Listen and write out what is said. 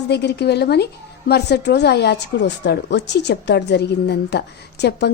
దగ్గరికి వెళ్ళమని. మరుసటి రోజు ఆ యాచకుడు వస్తాడు. వచ్చి చెప్తాడు జరిగిందంతా.